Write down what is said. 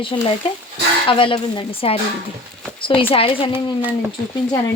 అయితే అవైలబుల్ ఉందండి శారీ ఇది. సో ఈ శారీస్ అన్నీ నిన్న నేను చూపించానండి.